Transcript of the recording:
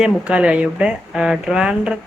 3:45 കഴിഞ്ഞു. ഇവിടെ ട്രിവാൻഡ്രത്ത്.